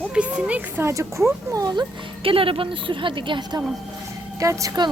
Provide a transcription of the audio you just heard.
O bir sinek sadece, korkma oğlum. Gel arabanı sür hadi gel, tamam. Gel çıkalım.